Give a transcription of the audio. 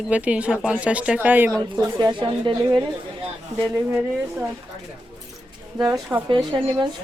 350 টাকা এবং full cash on delivery. যারা শপে এসে নেবেন।